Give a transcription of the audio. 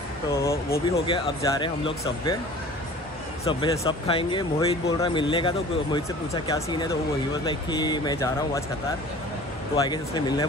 तो वो भी हो गया। अब जा रहे हैं हम लोग सबवे, सबवे से सब खाएंगे। मोहित बोल रहा है मिलने का, तो मोहित से पूछा क्या सीन है, तो वो he was like कि मैं जा रहा हूँ आज कतार, तो I guess उसने मिलने।